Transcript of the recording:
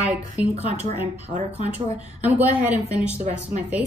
Cream contour and powder contour. I'm gonna go ahead and finish the rest of my face.